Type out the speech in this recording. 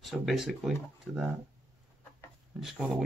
So basically to that, just go the way.